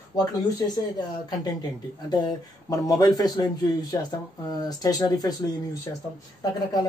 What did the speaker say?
వాటిలో యూజ్ చేసే కంటెంట్ ఏంటి అంటే మనం మొబైల్ ఫేస్లో ఏం యూజ్ చేస్తాం, స్టేషనరీ ఫేస్లో ఏం యూజ్ చేస్తాం, రకరకాల.